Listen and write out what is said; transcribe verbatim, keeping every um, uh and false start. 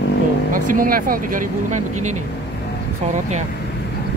Tuh, maksimum level tiga ribu lumen begini nih sorotnya.